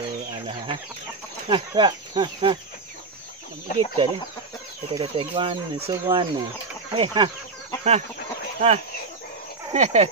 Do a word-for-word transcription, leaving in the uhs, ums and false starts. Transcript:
Alah. Ha, ha, ha, ha. Kita ni. Kita kata guan, so guan. Eh, ha. Ha. Ha.